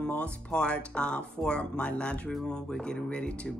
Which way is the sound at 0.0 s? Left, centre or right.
Left.